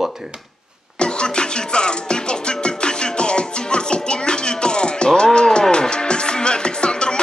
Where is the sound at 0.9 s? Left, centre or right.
Left.